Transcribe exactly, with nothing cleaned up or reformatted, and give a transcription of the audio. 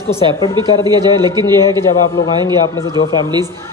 इसको सेपरेट भी कर दिया जाए, लेकिन ये है कि जब आप लोग आएंगे, आप में से जो फैमिलीज़।